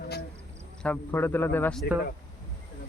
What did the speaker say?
সব ফটো তোলাতে ব্যস্ত।